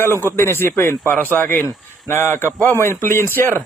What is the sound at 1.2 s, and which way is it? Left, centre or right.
Speech, left.